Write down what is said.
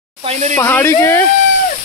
पहाड़ी के।